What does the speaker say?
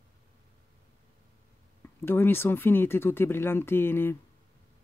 Dove mi sono finiti tutti i brillantini?